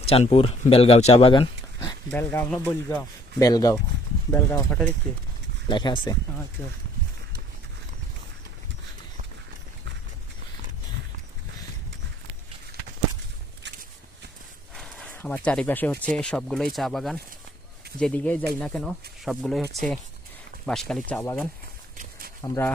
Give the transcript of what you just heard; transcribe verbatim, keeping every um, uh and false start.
চাঁদপুর বেলগাঁও চা বাগান। বেলগাঁও না বলগাঁও? বেলগাঁও। বেলগাঁও হঠাৎ দেখতে লেখা আছে। আচ্ছা। আমার চারিপাশে হচ্ছে সবগুলোই চা বাগান, যেদিকে যাই না কেন সবগুলোই হচ্ছে বাঁশখালী চা বাগান। আমরা।